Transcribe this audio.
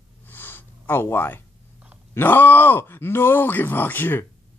Oh, why? No! No, get back here!